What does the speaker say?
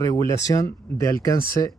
Regulación de alcance.